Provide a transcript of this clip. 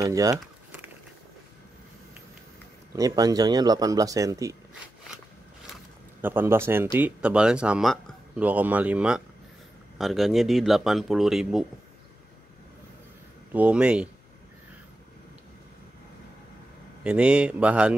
Aja. Ini panjangnya 18 cm. 18 cm, tebalnya sama 2,5. Harganya di 80.000. Tuomei. Ini bahan.